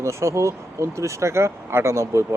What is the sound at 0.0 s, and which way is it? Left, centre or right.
Speech, right.